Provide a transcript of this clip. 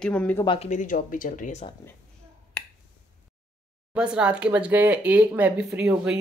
हूँ मम्मी को, बाकी मेरी जॉब भी चल रही है साथ में। बस रात के बज गए 1, मैं भी फ्री हो गई।